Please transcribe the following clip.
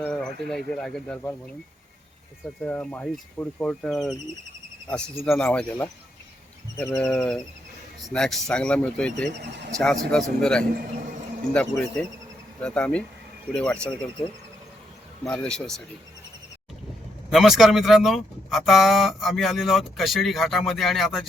Hotel आहे इथे रायगड दरबार म्हणून. तसंच माहीस फूड कोर्ट असं सुद्धा नाव आहे त्याला. तर स्नॅक्स चांगला मिळतो इथे, चहासुद्धा सुंदर आहे इंदापूर येथे. तर आता आम्ही पुढे वाटचाल करतो मार्लेश्वरसाठी. नमस्कार मित्रांनो, आता आम्ही आलेलो आहोत कशेडी घाटामध्ये आणि आता.